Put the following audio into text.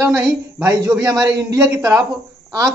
नहीं भाई, जो भी हमारे इंडिया की तरफ आंख।